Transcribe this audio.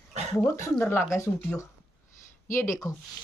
बहुत सुंदर लगा है सूट यो। ये देखो।